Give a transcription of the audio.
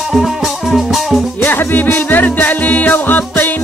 يا حبيبي البرد عليا وغطيني.